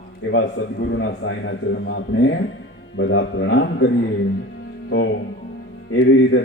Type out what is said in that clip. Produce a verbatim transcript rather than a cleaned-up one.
એવા સદગુરુના સાંઈના ચરણમાં આપણે બધા પ્રણામ કરીએ. તો એવી રીતે.